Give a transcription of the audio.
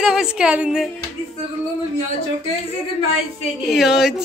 Hoş geldin. Bir sarılalım ya, çok özledim ben seni. Ya.